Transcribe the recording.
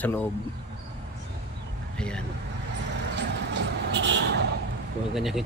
Sa loob. Ayan. Mga ganyan.